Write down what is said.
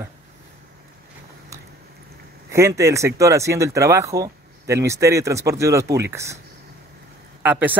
Gente del sector haciendo el trabajo del Ministerio de Transporte y Obras Públicas. A pesar